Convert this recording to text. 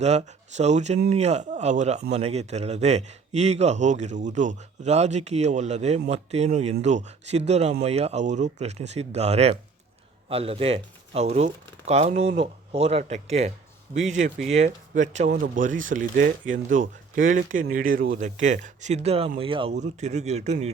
ಸೌಜನ್ಯ ಅವರ ಮನೆಗೆ ತೆರಳದೆ ಈಗ ಹೋಗಿರುವುದು ರಾಜಕೀಯವಲ್ಲದೆ ಮತ್ತೇನು ಎಂದು ಸಿದ್ದರಾಮಯ್ಯ ಅವರು ಪ್ರಶ್ನಿಸಿದ್ದಾರೆ. ಅಲ್ಲದೆ ಅವರು ಕಾನೂನು ಹೋರಾಟಕ್ಕೆ ಬಿಜೆಪಿಯೇ ವೆಚ್ಚವನ್ನು ಭರಿಸಲಿದೆ ಎಂದು ಹೇಳಿಕೆ ನೀಡಿರುವುದಕ್ಕೆ ಸಿದ್ದರಾಮಯ್ಯ ಅವರು ತಿರುಗೇಟು.